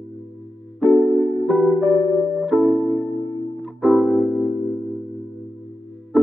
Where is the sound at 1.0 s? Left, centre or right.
Right.